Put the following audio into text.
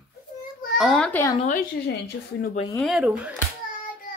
Ontem à noite, gente, eu fui no banheiro.